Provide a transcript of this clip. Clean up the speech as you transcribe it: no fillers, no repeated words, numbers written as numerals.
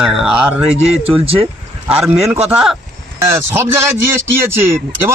আর এই যে চলছে। আর মেন কথা, সব জায়গায় জিএসটি আছে। এবার।